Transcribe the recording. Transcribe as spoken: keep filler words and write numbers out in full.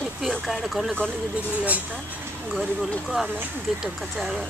B P L card ଖଣ୍ଡେ ଖଣ୍ଡେ ଯଦି ମିଳନ୍ତା, ଗରିବ ଲୋକ ଆମେ, ଦୁଇ ଟଙ୍କା ଚାଉଳ।